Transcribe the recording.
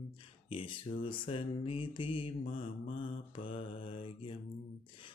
യേശു സന്നിധി മമ ഭാഗ്യം.